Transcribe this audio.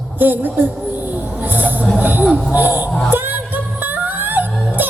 เก่งนักเลย จ้างก็ไม่เจ็